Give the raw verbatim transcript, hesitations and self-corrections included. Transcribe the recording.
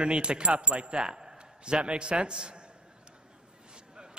Underneath the cup like that. Does that make sense?